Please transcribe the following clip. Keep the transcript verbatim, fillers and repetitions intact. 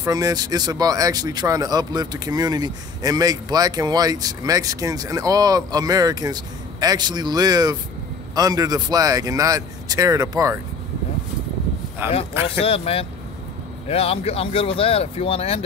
From this. It's about actually trying to uplift the community and make black and whites, Mexicans, and all Americans actually live under the flag and not tear it apart. Yeah, yeah, well said, man. Yeah, I'm good. I'm good with that. If you want to end it.